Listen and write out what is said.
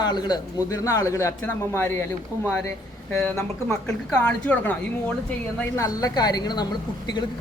ആളുകൾ, മുതിർന്ന ആളുകൾ, അച്ഛനമ്മമാർ അല്ലെങ്കിൽ ഉപ്പുമാർ, നമുക്ക് മക്കൾക്ക് കാണിച്ചു കൊടുക്കണം. ഈ മോള് ചെയ്യുന്ന ഈ നല്ല കാര്യങ്ങൾ നമ്മൾ കുട്ടികൾക്ക്.